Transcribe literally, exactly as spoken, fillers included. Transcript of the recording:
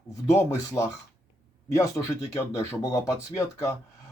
В домислах. Ясно, що тільки одне, що була підсвітка.